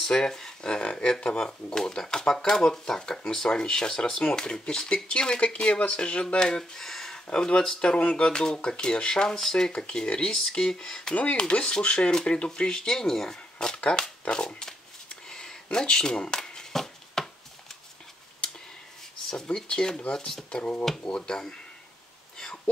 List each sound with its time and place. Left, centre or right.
0.0 s speech: centre
14.3 s a sound: left
19.3 s speech: left